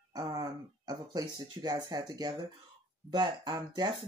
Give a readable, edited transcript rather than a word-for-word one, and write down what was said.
of a place that you guys had together. But I'm definitely.